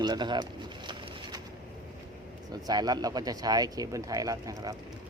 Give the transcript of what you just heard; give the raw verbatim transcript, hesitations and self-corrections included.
แล้วนะครับ ส่วนสายรัดเราก็จะใช้เคเบิล tie รัดนะครับ